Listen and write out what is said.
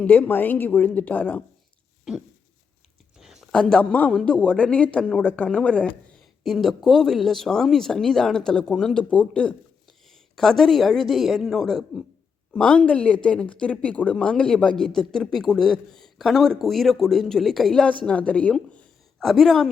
மயங்கி விழுந்துட்டாராம். அந்த அம்மா வந்து உடனே தன்னோட கணவரை இந்த கோவிலில் சுவாமி சன்னிதானத்தில் கொண்டு வந்து போட்டு கதறி அழுது, என்னோட மாங்கல்யத்தை எனக்கு திருப்பி கொடு, மாங்கல்ய பாக்கியத்தை திருப்பி கொடு, கணவருக்கு உயிரை கொடுன்னு சொல்லி கைலாசநாதரையும் அபிராமி.